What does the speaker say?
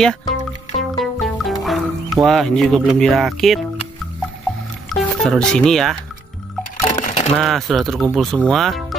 Ya. Wah, ini juga belum dirakit. Taruh di sini ya. Nah, sudah terkumpul semua.